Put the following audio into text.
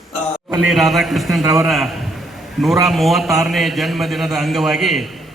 ಅಲ್ಲಿ ರಾಧಾಕೃಷ್ಣನ್ ರವರ 136ನೇ ಜನ್ಮದಿನದ ಅಂಗವಾಗಿ.